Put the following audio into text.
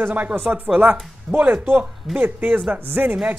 A Microsoft foi lá, boletou Bethesda, ZeniMax.